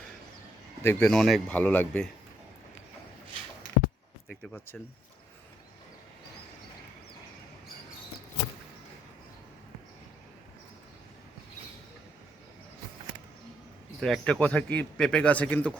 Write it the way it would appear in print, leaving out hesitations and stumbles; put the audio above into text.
দেখবেন অনেক ভালো লাগবে। দেখতে পাচ্ছেন। তো একটা কথা কি, পেঁপে গাছে কিন্তু।